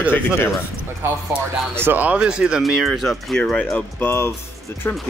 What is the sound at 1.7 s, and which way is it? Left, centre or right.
Speech, right.